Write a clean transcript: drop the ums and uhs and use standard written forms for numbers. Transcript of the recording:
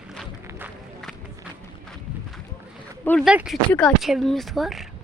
Burada küçük ağaç evimiz var.